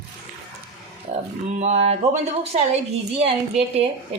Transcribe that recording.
গোবিন্দভোগ চাল এই ভিজিয়ে আমি বেটে।